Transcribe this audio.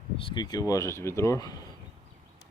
Скільки важить відро?